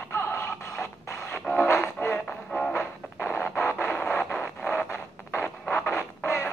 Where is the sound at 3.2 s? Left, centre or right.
Left.